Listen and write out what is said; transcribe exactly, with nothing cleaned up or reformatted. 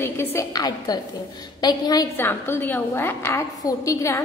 तरीके से ऐड करते हैं। लाइक यहाँ एग्जाम्पल दिया हुआ है, add forty gram.